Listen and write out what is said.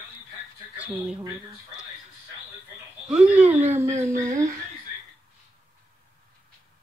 It's really horrible.